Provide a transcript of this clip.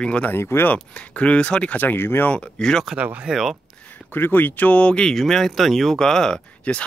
건 아니고요. 그 설이 가장 유력하다고 해요. 그리고 이쪽이 유명했던 이유가 이제